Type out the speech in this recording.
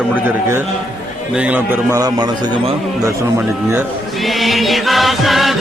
முடிஞ்சிருக்கு. நீங்களும் பெருமாளாக மனசுக்கமாக தரிசனம் பண்ணிக்கோங்க.